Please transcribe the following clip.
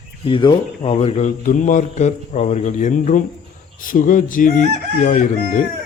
இதோ, அவர்கள் துன்மார்க்கர், அவர்கள் என்றும் சுகஜீவியாயிருந்து.